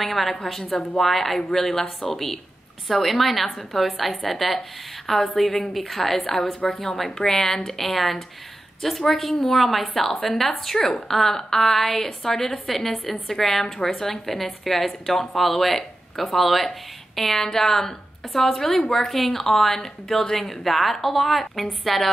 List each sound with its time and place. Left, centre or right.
0.0 s a woman's voice: centre
7.8 s a woman's voice: centre
17.4 s a woman's voice: centre